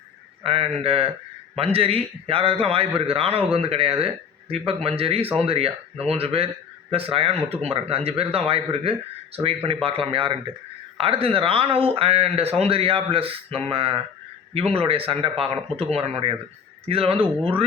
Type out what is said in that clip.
And மஞ்சரி யார் யாருக்கெல்லாம் வாய்ப்பு இருக்குது? ராணுவுக்கு வந்து கிடையாது. தீபக், மஞ்சரி, சௌந்தர்யா இந்த 3 பேர் ப்ளஸ் ரயான், முத்துக்குமரன், இந்த 5 பேர் தான் வாய்ப்பு இருக்குது. ஸோ வெயிட் பண்ணி பார்க்கலாம் யாருன்ட்டு. அடுத்து இந்த ராணவ் அண்ட் சௌந்தர்யா ப்ளஸ் நம்ம இவங்களுடைய சண்டை பார்க்கணும், முத்துக்குமரனுடையது. இதில் வந்து ஒரு